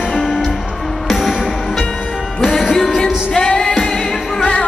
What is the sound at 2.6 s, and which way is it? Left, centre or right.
Music, centre.